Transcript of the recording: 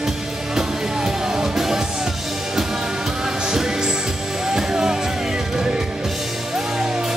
I promise I trace you delay.